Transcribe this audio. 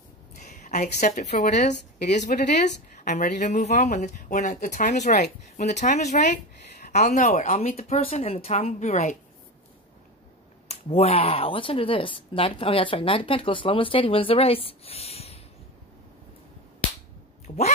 I accept it for what it is. It is what it is. I'm ready to move on when the time is right. When the time is right, I'll know it. I'll meet the person and the time will be right. Wow. What's under this? Oh, that's right. Knight of Pentacles, slow and steady wins the race. Wow.